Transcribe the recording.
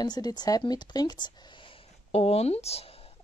Wenn ihr die Zeit mitbringt. Und